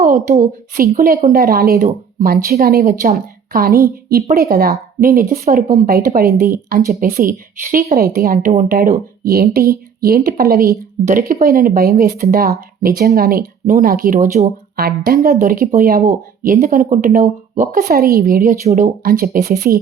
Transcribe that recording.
అవుతూ సిగ్గు లేకుండా రాలేదు, మంచిగానే వచ్చాం. కానీ ఇప్పుడే కదా నీ నిజస్వరూపం బయటపడింది అని చెప్పేసి శ్రీకర్ అయితే అంటూ ఉంటాడు. ఏంటి ఏంటి పల్లవి, దొరికిపోయినని భయం వేస్తుందా? నిజంగానే నువ్వు నాకు ఈరోజు అడ్డంగా దొరికిపోయావు. ఎందుకనుకుంటున్నావు? ఒక్కసారి ఈ వీడియో చూడు అని చెప్పేసేసి.